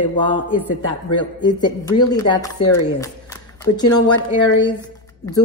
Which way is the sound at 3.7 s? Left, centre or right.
Centre.